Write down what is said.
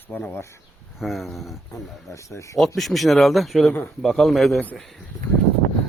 Bana var. He. Onlar da işte. Ot pişmiş herhalde. Şöyle bakalım evde.